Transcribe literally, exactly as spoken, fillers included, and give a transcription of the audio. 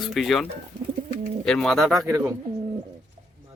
Pigeon. এর মাদাটা কিরকম?